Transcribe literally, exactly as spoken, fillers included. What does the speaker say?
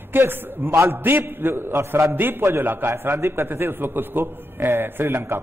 कि मालदीप और सरांदीप का जो इलाका है, सरांदीप कहते थे उस वक्त उसको श्रीलंका।